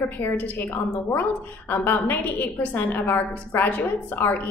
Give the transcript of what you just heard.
Prepared to take on the world. About 98% of our graduates are